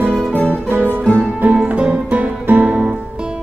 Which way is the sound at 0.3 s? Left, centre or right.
Left.